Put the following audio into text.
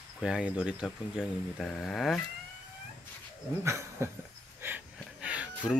고양이 놀이터 풍경입니다. 음? 구름.